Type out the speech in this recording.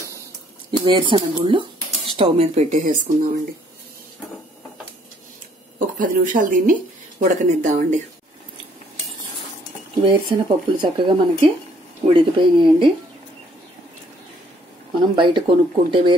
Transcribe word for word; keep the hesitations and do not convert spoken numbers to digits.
ఈ వేరుశనగ గుళ్ళు స్టవ్ మీద పెట్టేసేసుకుందామండి. ఒక పది నిమిషాలు దీన్ని ఉడకనిద్దామండి. వేరుశనగ పప్పులు చక్కగా మనకి ఉడికిపోయినాయండి. మనం బయట కొనుక్కుంటే.